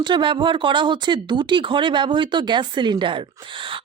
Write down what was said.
ব্যবহার করা হচ্ছে দুটি ঘরে ব্যবহৃত গ্যাস সিলিন্ডার।